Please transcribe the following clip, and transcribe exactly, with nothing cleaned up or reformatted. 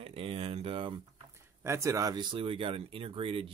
And um, that's it. Obviously, we got an integrated